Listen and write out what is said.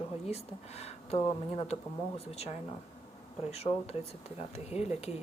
Їсти, то мені на допомогу, звичайно, прийшов 39-й гель, який